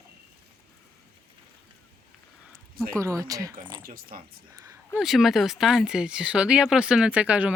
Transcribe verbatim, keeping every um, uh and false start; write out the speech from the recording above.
Ну, коротше. Яка метеостанція. Ну, чи метеостанція, чи що. Ну, я просто на це кажу.